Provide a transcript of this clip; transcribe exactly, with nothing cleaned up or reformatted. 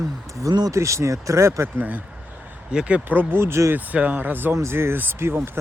Внутрішнє, трепетне, яке пробуджується разом зі співом.